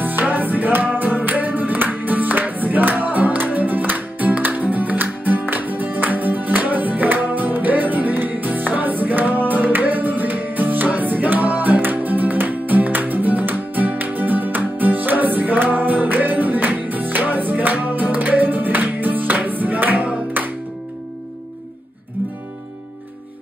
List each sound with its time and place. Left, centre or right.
0.0 s music: right